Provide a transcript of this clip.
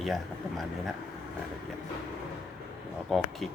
ยากครับประมาณนี้นะรายละเอียด เราก็คลิก